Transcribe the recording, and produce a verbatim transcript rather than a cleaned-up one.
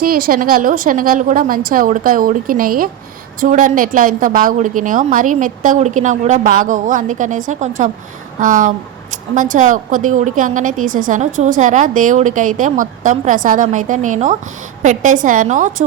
శనగలు శనగలు కూడా మంచిగా ఉడక ఉడికినాయి. చూడండి ఎట్లా ఎంత బాగా ఉడికినాయో. మరీ మెత్తగా ఉడికినా కూడా బాగోవు, అందుకనేసి కొంచెం మంచిగా కొద్దిగా ఉడికంగానే తీసేసాను. చూసారా, దేవుడికైతే మొత్తం ప్రసాదం అయితే నేను పెట్టేశాను.